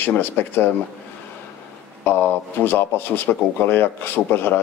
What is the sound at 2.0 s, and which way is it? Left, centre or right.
Speech, left.